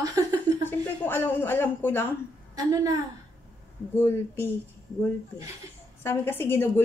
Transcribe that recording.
Siyempre kung alam, yung alam ko lang. Ano na? Gulpi. Gulpi. Sabi kasi.